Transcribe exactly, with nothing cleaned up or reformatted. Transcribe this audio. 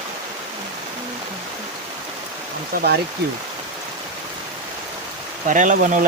आमचा बारीक क्यू पर्याला बनवला.